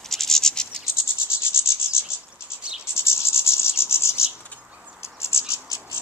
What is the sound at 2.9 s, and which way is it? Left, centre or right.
Cricket, left.